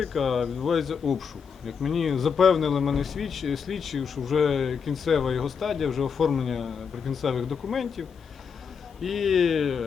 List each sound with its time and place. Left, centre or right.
0.0 s speech: centre